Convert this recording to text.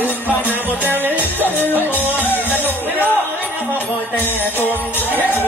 บ้านนาก็แต่เล็ก สนุกไม่น้อยนะพอคอยแต่ตน